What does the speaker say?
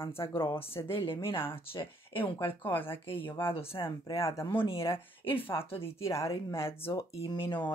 Grosse, delle minacce, è un qualcosa che io vado sempre ad ammonire, il fatto di tirare in mezzo i minori.